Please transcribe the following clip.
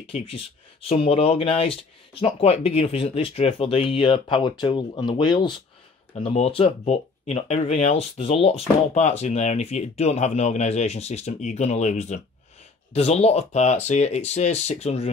It keeps you somewhat organised. It's not quite big enough, isn't this tray, for the Powertool and the wheels and the motor, but you know, everything else, there's a lot of small parts in there, and if you don't have an organisation system, you're going to lose them. There's a lot of parts here. It says 600.